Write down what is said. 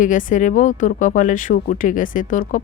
গেছে রে বউ, তোর কপালের সুখ উঠে গেছে, তোর।